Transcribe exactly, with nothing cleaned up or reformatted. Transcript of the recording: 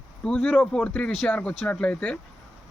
Two zero four three విషయానికి వచ్చినట్లయితే.